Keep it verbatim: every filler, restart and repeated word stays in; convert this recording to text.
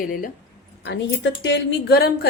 केलेलं. आणि इथं तेल मी गरम.